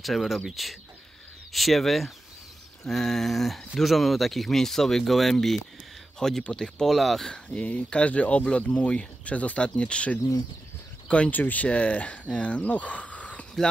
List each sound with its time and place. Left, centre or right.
0.0 s speech: centre; by 6.9 s left
6.9 s speech: centre
7.5 s speech: left
11.2 s speech: left